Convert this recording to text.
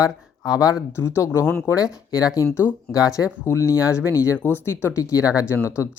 আবার দ্রুত গ্রহণ করে এরা কিন্তু গাছে ফুল নিয়ে আসবে নিজের অস্তিত্ব টিকিয়ে রাখার জন্য। তো।